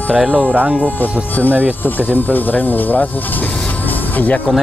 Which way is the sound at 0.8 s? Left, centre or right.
Left.